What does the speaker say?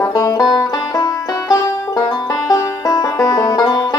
(no speech)